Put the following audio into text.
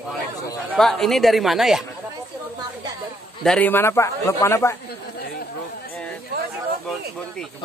Pak, ini dari mana ya? Dari mana, Pak? Klub mana, Pak? Dari grup Bonti.